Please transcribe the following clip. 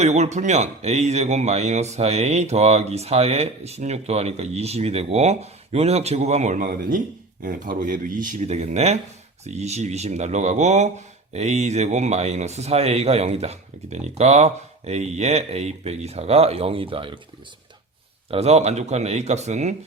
요걸 풀면 a제곱 마이너스 4a 더하기 4에 16 더하니까 20이 되고 요 녀석 제곱하면 얼마가 되니? 예, 바로 얘도 20이 되겠네. 그래서 20, 20 날라가고 a제곱 마이너스 4a가 0이다. 이렇게 되니까 a의 a 빼기 4가 0이다. 이렇게 되겠습니다. 따라서 만족하는 a 값은